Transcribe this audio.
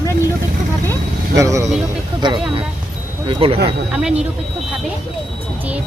আমরা নিরপেক্ষভাবে দাঁড়া, দাঁড়া, দাঁড়া, দাঁড়া, নিরপেক্ষভাবে আমরা বলো, হ্যাঁ। আমরা নিরপেক্ষভাবে যে।